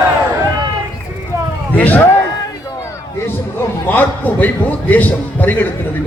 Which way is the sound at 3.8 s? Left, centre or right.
Left.